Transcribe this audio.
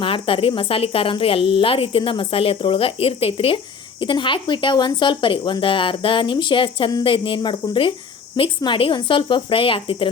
ಮಾಡ್ತಾರೆ ರೀ. ಮಸಾಲೆ ಖಾರ ಅಂದ್ರೆ ಎಲ್ಲ ರೀತಿಯಿಂದ ಮಸಾಲೆ ಅದ್ರೊಳಗೆ ಇರ್ತೈತ್ರಿ. ಇದನ್ನು ಹಾಕಿಬಿಟ್ಟ ಒಂದು ಸ್ವಲ್ಪ ರೀ, ಒಂದು ಅರ್ಧ ನಿಮಿಷ ಚಂದ ಇದನ್ನ ಏನು ಮಾಡ್ಕೊಂಡ್ರಿ ಮಿಕ್ಸ್ ಮಾಡಿ ಒಂದು ಸ್ವಲ್ಪ ಫ್ರೈ ಆಗ್ತೈತ್ರಿ.